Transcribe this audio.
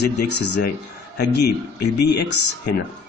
Z X إزاي؟ هتجيب ال P X هنا.